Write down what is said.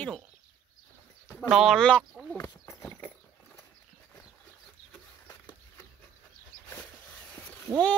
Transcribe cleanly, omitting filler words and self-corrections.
នោះដឡុក។ អូ។